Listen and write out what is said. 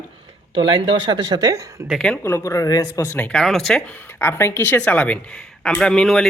তো লাইন দেওয়ার সাথে সাথে দেখেন কোনো প্রকার রেসপন্স নেই। কারণ হচ্ছে আপনি কিসে চালাবেন, আমরা ম্যানুয়ালি।